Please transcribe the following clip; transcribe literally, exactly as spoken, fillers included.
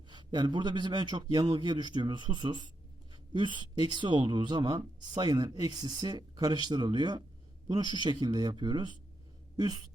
Yani burada bizim en çok yanılgıya düştüğümüz husus, üs eksi olduğu zaman sayının eksisi karıştırılıyor. Bunu şu şekilde yapıyoruz. Üs